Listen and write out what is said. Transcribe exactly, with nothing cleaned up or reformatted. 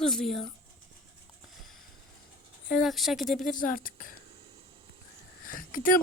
Hızlı ya. Evet arkadaşlar, gidebiliriz artık. Gidelim.